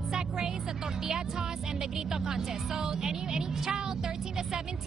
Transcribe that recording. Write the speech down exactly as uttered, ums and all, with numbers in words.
Sack race, the tortilla toss, and the grito contest. So any, any child thirteen to seventeen.